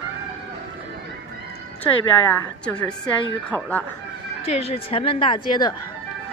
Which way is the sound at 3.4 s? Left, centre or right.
Centre.